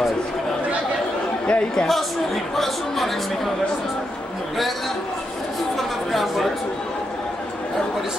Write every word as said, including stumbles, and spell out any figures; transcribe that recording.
Yeah, you can. Pass from, pass from Onyx, man. Lately, from my grandmother too. Everybody.